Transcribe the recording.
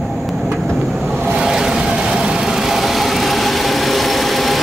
(no speech)